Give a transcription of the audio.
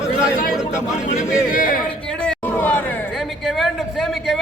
நடவடிக்கை எடு. சேமிக்க வேண்டும், சேமிக்க.